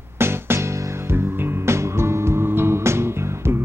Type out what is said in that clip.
(no speech)